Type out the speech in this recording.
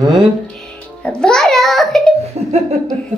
نظارة.